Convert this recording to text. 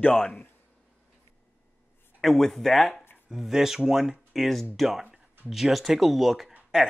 Done. And with that, this one is done. Just take a look at